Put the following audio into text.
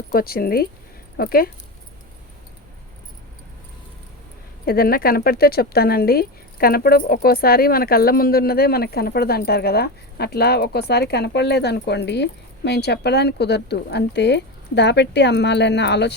వచ్చింది. ఓకే, ఏదన్నా కనపడితే చెప్తానండి. ఒక్కోసారి మన కళ్ళ ముందున్నదే మనకు కనపడదు అంటారు కదా, అట్లా ఒక్కోసారి కనపడలేదు అనుకోండి, మేము చెప్పడానికి కుదరదు, అంతే. దాపెట్టి అమ్మాలన్న ఆలోచన.